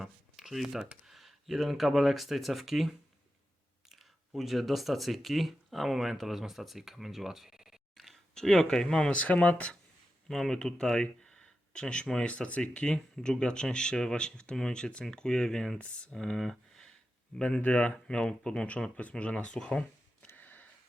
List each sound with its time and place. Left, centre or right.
0.0 s shuffling cards: centre
1.0 s speech: centre
4.4 s speech: centre
8.4 s speech: centre
9.1 s speech: left
10.2 s speech: centre
15.8 s speech: left
16.1 s speech: centre
17.4 s speech: left
18.1 s speech: centre
20.2 s a sound: left